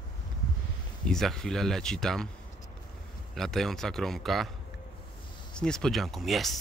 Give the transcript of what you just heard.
I za chwilę leci tam latająca kromka z niespodzianką. Jest!